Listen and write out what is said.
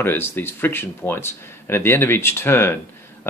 These friction points, and at the end of each turn,